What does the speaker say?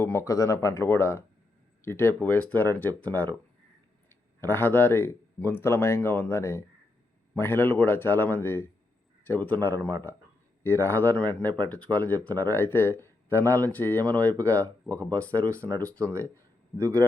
మొక్కజొన్న పంటలు కూడా ఇటేపు వేస్తారని చెప్తున్నారు. రహదారి గుంతలమయంగా ఉందని మహిళలు కూడా చాలామంది చెబుతున్నారన్నమాట. ఈ రహదారిని వెంటనే పట్టించుకోవాలని చెప్తున్నారు. అయితే తెనాలి నుంచి ఏమన వైపుగా ఒక బస్ సర్వీస్ నడుస్తుంది. దుగ్గిరాల.